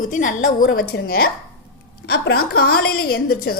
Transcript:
ஊற்றி நல்லா ஊற வச்சுருங்க. அப்புறம் காலையில் எழுந்திரிச்சதும்.